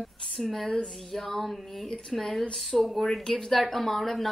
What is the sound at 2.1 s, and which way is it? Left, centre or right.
A woman's voice, centre.